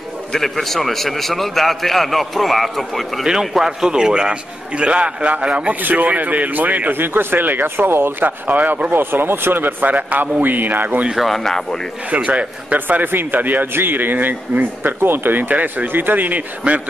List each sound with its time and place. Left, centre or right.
0.4 s a man's voice: centre
3.3 s a man's voice: centre; by 5.3 s right
5.7 s a man's voice: right
7.0 s speech: right
8.2 s speech: right
8.9 s speech: right
11.1 s a man's voice: centre
12.1 s speech: right
13.0 s a man's voice: right
15.0 s speech: right
15.5 s speech: right
15.9 s a man's voice: right